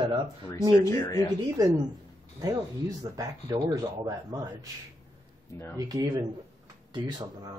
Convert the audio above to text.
Up. I mean, you could even, they don't use the back doors all that much. No. You could even do something. I